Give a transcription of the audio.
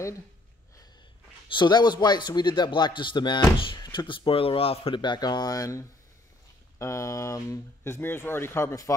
So that was white, so we did that black just to match. Took the spoiler off, put it back on. His mirrors were already carbon fiber.